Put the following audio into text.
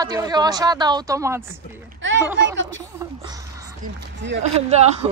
Eu vreau așa, dar automat să fie. Da.